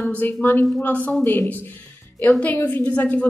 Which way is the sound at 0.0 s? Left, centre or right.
Left.